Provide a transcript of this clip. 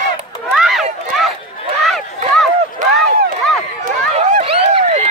Right, left, right, left, right, left, right.